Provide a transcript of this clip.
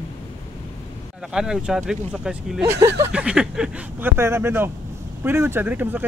Nakana na siya, diri ko masakay sa kilid. Pagkatay namin no. Pwede ko siya, diri ka masakay.